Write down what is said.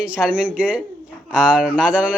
শারমিনকে। আর না জানানো।